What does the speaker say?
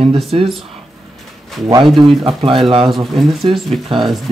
Indices. Why do we apply laws of indices? Because